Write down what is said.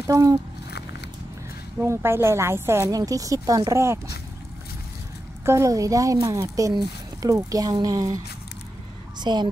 ต้อง ลงไปหลายๆแสนอย่างที่คิดตอนแรก ก็เลยได้มาเป็นปลูกยางนา แซม